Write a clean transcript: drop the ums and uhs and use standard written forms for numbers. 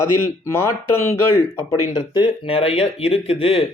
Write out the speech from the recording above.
அதில் மாற்றங்கள் அப்படின்றது நிறைய இருக்குது.